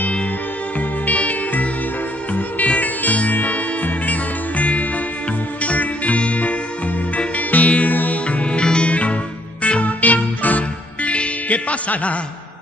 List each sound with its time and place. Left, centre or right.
0.7 s music: left
8.3 s music: left